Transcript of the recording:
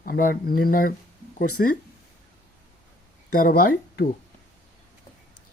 আমরা নির্ণয় করছি 13/2।